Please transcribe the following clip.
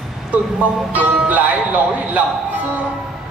Tôi mong chuộc lại lỗi lầm xưa.